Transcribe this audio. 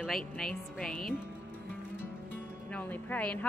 Light, nice rain. We can only pray and hope.